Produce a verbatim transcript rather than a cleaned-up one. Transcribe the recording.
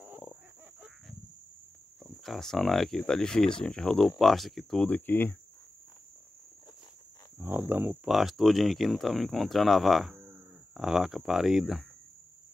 Estamos caçando aqui, tá difícil, gente. Rodou o pasto aqui tudo aqui. Rodamos o pasto todinho aqui, não estamos encontrando a vaca, a vaca parida.